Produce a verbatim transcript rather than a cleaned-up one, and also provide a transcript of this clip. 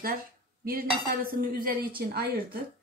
Birinin sarısını üzeri için ayırdık.